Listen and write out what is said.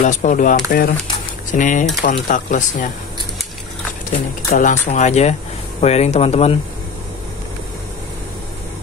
Volt 2 ampere. Sini contactlessnya. Seperti ini, kita langsung aja wiring teman-teman.